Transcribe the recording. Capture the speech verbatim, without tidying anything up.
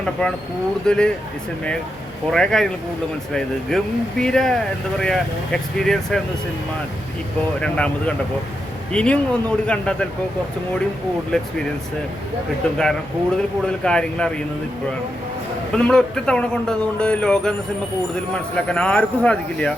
കണ്ടപ്പോഴാണ് കൂടുതൽ ഈ സിനിമയെ കുറേ കാര്യങ്ങൾ കൂടുതൽ മനസ്സിലായത്. ഗംഭീര, എന്താ പറയുക, എക്സ്പീരിയൻസ് ആയിരുന്നു സിനിമ ഇപ്പോൾ രണ്ടാമത് കണ്ടപ്പോൾ. ഇനിയും ഒന്നുകൂടി കണ്ടാൽ ചിലപ്പോൾ കുറച്ചും കൂടിയും കൂടുതൽ എക്സ്പീരിയൻസ് കിട്ടും. കാരണം കൂടുതൽ കൂടുതൽ കാര്യങ്ങൾ അറിയുന്നത് ഇപ്പോഴാണ്. അപ്പം നമ്മൾ ഒറ്റ തവണ കൊണ്ടതുകൊണ്ട് ലോകം എന്ന സിനിമ കൂടുതൽ മനസ്സിലാക്കാൻ ആർക്കും സാധിക്കില്ല.